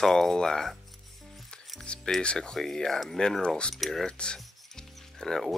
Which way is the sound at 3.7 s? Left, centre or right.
Centre.